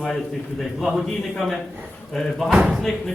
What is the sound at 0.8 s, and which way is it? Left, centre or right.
Speech, centre.